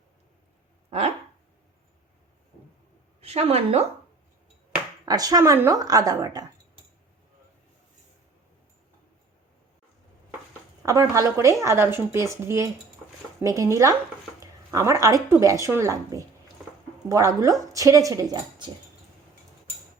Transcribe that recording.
আর সামান্য আদা বাটা। আবার ভালো করে আদা রসুন পেস্ট দিয়ে মেখে নিলাম। আমার আরেকটু বেসন লাগবে, বড়াগুলো ছেড়ে ছেড়ে যাচ্ছে।